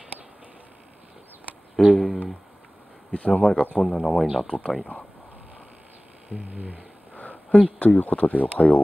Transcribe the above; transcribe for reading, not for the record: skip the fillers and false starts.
いつの間にかこんな名前になっとったんや。はい、ということでおはよう。